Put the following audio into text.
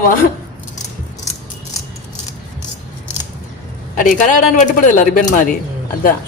அப்படியே கடகடான்னு வெட்டுப்படுதில்ல ரிப்பன் மாதிரி. அதான்.